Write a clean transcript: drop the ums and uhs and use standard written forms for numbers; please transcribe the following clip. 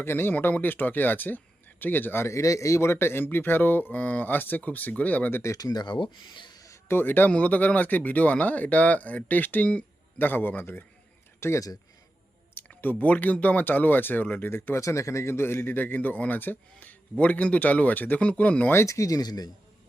স্টকে নেই, মোটামুটি স্টকে আছে, ঠিক আছে। আর এটা এই বোর্ডেরটা এমপ্লিফায়ারও আসছে খুব শীঘ্রই, আপনাদের টেস্টিং দেখাবো। তো এটা মূলত কারণ আজকে ভিডিও আনা, এটা টেস্টিং দেখাবো আপনাদের, ঠিক আছে। তো বোর্ড কিন্তু আমার চালু আছে অলরেডি, দেখতে পাচ্ছেন এখানে কিন্তু এলইডিটা কিন্তু অন আছে, বোর্ড কিন্তু চালু আছে। দেখুন কোনো নয়েজ কি জিনিস নেই।